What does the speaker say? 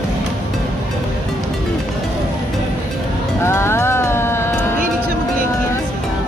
Ah. Mahilig siya mag-leggings.